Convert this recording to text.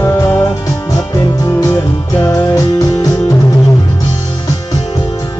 มาเป็นเพื่อนใจ